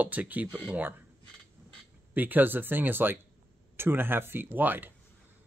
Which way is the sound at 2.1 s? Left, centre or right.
Right.